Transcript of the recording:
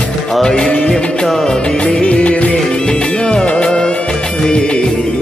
ആയില്യം കാവിലെ വെണ്ണിലാവേ.